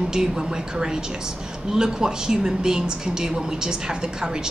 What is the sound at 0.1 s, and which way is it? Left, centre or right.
A woman's voice, centre.